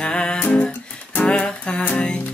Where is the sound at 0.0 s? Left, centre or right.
Centre.